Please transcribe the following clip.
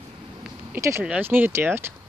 He just loves me to dirt.